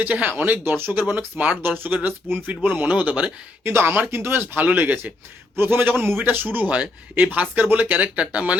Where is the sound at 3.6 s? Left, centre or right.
Right.